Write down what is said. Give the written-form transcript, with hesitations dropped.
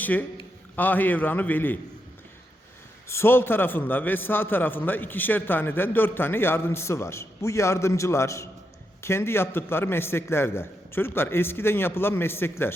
Kişi Ahi Evranı Veli. Sol tarafında ve sağ tarafında ikişer taneden dört tane yardımcısı var. Bu yardımcılar kendi yaptıkları mesleklerde. Çocuklar, eskiden yapılan meslekler.